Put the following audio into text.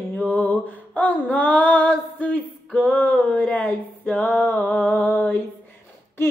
Os nossos corações.